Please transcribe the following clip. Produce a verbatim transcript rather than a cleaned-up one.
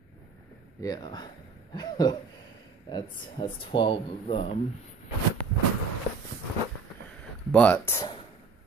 Yeah. that's, that's twelve of them. But